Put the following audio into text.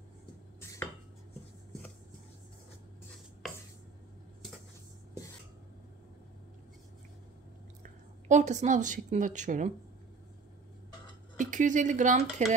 Ortasını havuz şeklinde açıyorum. 250 gram tereyağı.